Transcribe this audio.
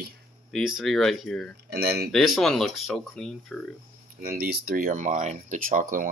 These three right here. And then this one looks so clean for real. And then these three are mine. The chocolate one.